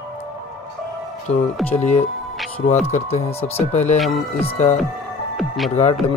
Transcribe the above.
तो चलिए शुरुआत करते हैं। सबसे पहले हम इसका मडगार्ड।